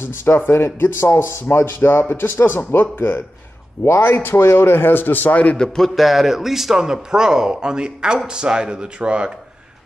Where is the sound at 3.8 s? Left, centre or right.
Left.